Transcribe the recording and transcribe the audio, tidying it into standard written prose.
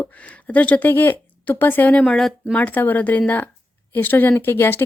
ಅದರ ಜೊತೆಗೆ ತುಪ್ಪ ಸೇವನೆ ಮಾಡ್ತಾ ಬರೋದ್ರಿಂದ ಎಷ್ಟೋ ಜನಕ್ಕೆ ಗ್ಯಾಸ್ಟ್ರಿಕ್.